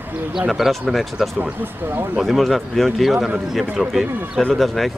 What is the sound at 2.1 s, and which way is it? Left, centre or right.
Speech, centre.